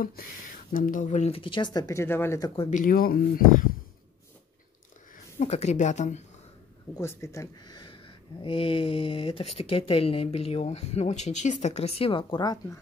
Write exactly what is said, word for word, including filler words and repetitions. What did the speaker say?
Нам довольно-таки часто передавали такое белье, ну, как ребятам в госпиталь. И это все-таки отельное белье. Ну, очень чисто, красиво, аккуратно.